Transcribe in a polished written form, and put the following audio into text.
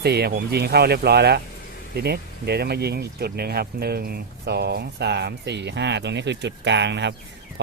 4ผมยิงเข้าเรียบร้อยแล้ว ทีนี้เดี๋ยวจะมายิงอีกจุดหนึ่งครับ1 2 3 4 5ตรงนี้คือจุดกลางนะครับ